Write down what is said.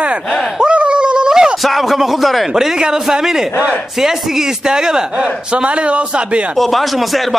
Dhaheen. Sacabka ma ku dareen? War idinkaama fahmine, siyaasigii istaagaba Soomaalida waa u sacbiyaan. Oo baashu ma sixir.